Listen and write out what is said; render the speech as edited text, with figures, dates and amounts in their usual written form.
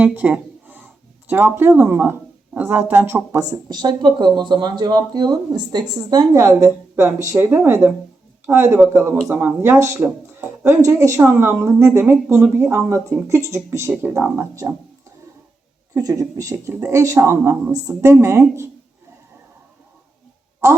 Ki? Cevaplayalım mı? Zaten çok basitmiş. Hadi bakalım o zaman cevaplayalım. İsteksizden geldi. Ben bir şey demedim. Hadi bakalım o zaman. Yaşlı. Önce eş anlamlı ne demek bunu bir anlatayım. Küçücük bir şekilde anlatacağım. Küçücük bir şekilde eş anlamlısı demek.